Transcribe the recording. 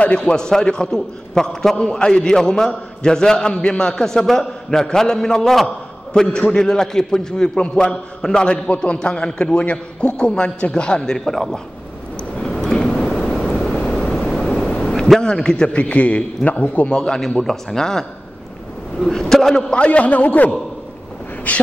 Was-sariqatu faqta'u aydiyahuma jaza'an bima kasaba nakalan min Allah. Pencuri lelaki, pencuri perempuan, hendaklah dipotong tangan keduanya, hukuman cegahan daripada Allah. Jangan kita fikir nak hukum orang ni mudah sangat. Terlalu payah nak hukum.